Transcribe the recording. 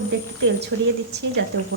একটু তেল ছড়িয়ে দিচ্ছি যাতে উপর।